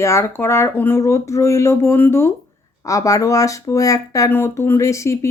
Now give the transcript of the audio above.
Share করার অনুরোধ রইল বন্ধু। আবারও আসবো একটা নতুন রেসিপি।